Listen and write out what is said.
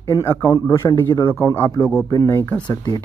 In account Roshan digital account आप लोग open नहीं कर सकते।